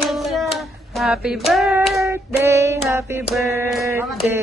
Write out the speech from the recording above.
Happy birthday, happy birthday.